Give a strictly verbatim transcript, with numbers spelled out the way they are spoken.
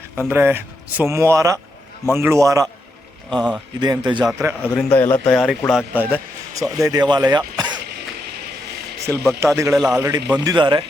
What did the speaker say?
ಅಂದರೆ ಸೋಮವಾರ, ಮಂಗಳವಾರ ಆ, ಇದೆ ಅಂತೆ ಜಾತ್ರೆ. ಅದರಿಂದ ಎಲ್ಲ ತಯಾರಿ ಕೂಡ ಆಗ್ತಾ ಇದೆ. ಸೊ ಅದೇ ದೇವಾಲಯ. ಸೊ ಇಲ್ಲಿ ಭಕ್ತಾದಿಗಳೆಲ್ಲ ಆಲ್ರೆಡಿ ಬಂದಿದ್ದಾರೆ.